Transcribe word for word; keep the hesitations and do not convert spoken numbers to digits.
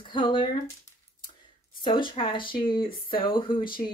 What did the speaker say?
Color, so trashy, so hoochie.